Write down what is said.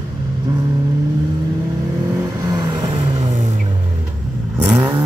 (no speech)